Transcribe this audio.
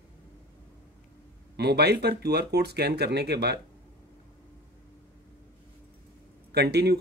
Mobile पर QR code scan करने के बाद कंटिन्यू।